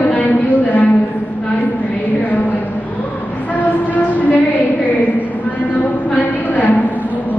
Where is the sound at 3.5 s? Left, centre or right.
Left.